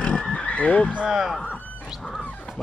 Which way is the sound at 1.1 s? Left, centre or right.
Centre.